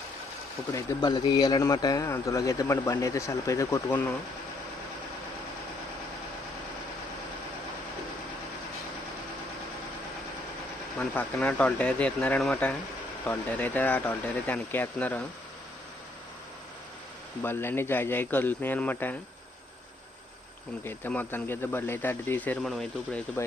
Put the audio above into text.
ఇప్పుడైతే బళ్ళు తీయాలన్నమాట. అంతలోకైతే మన బండి అయితే సెల్ఫ్ అయితే కొట్టుకున్నాం. మన పక్కన టోల్ టైర్ తీస్తున్నారనమాట. టోల్ టైర్ అయితే ఆ టోల్ టైర్ అయితే వెనక్కి వేస్తున్నారు. బళ్ళన్నీ జాయి జాయి కదులుతున్నాయి అనమాట. మనకైతే మొత్తానికైతే బళ్ళు అయితే అడ్డు తీసారు. మనమైతే ఇప్పుడైతే.